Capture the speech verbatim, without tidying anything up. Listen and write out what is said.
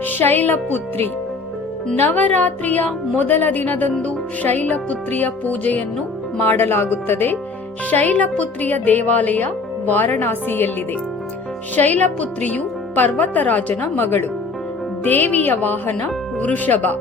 ಶೈಲಪುತ್ರಿ. ನವರಾತ್ರಿಯ ಮೊದಲ ದಿನದಂದು ಶೈಲಪುತ್ರಿಯ ಪೂಜೆಯನ್ನು ಮಾಡಲಾಗುತ್ತದೆ. ಶೈಲಪುತ್ರಿಯ ದೇವಾಲಯ ವಾರಣಾಸಿಯಲ್ಲಿದೆ. ಶೈಲಪುತ್ರಿಯು ಪರ್ವತರಾಜನ ಮಗಳು. ದೇವಿಯ ವಾಹನ ವೃಷಭ.